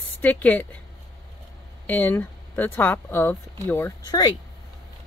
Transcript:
Stick it in the top of your tree.